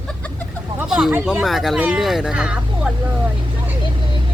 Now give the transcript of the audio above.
คิวก็มากันเรื่อยๆนะครับ ขาปวดเลย